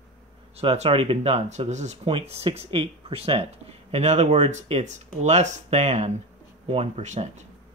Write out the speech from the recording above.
So that's already been done. So this is 0.68%. In other words, it's less than 1%.